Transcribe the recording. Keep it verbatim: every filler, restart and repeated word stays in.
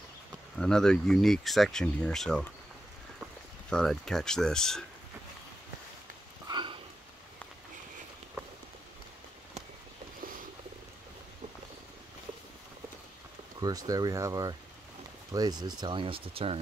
Another unique section here, so thought I'd catch this. Of course, there we have our blazes telling us to turn.